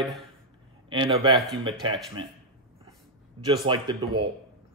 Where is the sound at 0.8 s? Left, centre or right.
Centre.